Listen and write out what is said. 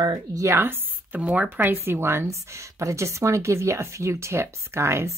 Yes, the more pricey ones, but I just want to give you a few tips, guys.